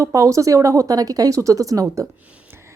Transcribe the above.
पाऊसच एवढा होता ना की काही सुचतच नव्हतं.